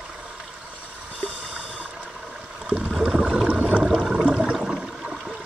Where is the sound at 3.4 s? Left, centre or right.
Right.